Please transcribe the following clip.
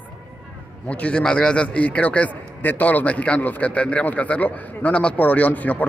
Muchísimas gracias y creo que es de todos los mexicanos los que tendríamos que hacerlo, no nada más por Orión, sino por